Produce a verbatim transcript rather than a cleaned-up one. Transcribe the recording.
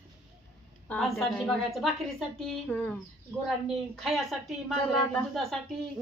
माणसांनी बघायचं भाकरीसाठी, हं. गुरांनी खायासाठी, मांजरांनी दुधासाठी.